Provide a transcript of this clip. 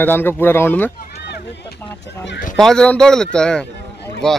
मैदान का पूरा राउंड में? अभी तो 5 राउंड। 5 राउंड दौड़ लेता है, वाह।